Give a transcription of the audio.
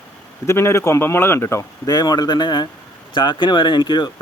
ഇത് പിന്നെ ഒരു കൊമ്പമുളക് ഉണ്ട് കേട്ടോ. ഇതേ മോഡൽ തന്നെ ചാക്കിന് വരെ എനിക്കൊരു